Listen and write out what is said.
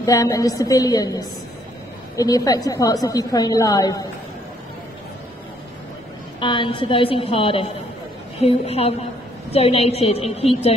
Them and the civilians in the affected parts of Ukraine alive. And to those in Cardiff who have donated and keep donating.